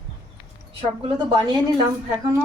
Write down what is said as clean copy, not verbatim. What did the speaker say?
সবগুলো তো বানিয়ে নিলাম, এখনো।